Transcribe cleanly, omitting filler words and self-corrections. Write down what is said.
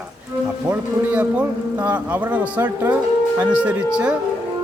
അപ്പോൾ അവരുടെ റിസൾട്ട് അനുസരിച്ച്.